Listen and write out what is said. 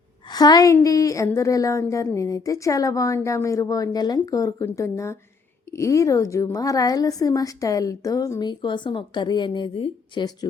Hi అండి, అందరూ ఎలా ఉంటారు? నేనైతే చాలా బాగుంటా, మీరు బాగుండాలని కోరుకుంటున్నా. ఈరోజు మా రాయలసీమ స్టైల్తో మీకోసం ఒక కర్రీ అనేది చేసి.